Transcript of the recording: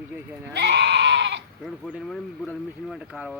చేసానా రెండు పూటలు బుడల మిషన్ అంటే కాలువ.